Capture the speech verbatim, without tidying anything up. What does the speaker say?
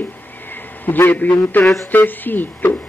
Lleve un trastecito.